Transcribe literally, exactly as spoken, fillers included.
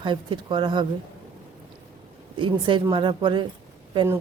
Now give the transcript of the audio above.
Five thread করা হবে। Inside মারার পরে প্যান।